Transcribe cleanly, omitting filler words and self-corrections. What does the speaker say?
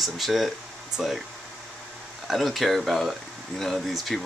Some shit. It's like, I don't care about, you know, these people.